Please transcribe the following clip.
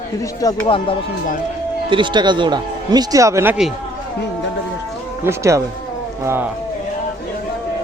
30টা জোড়া আন্দা বাসন যায়। 30 টাকা জোড়া। মিষ্টি হবে নাকি? মিষ্টি হবে।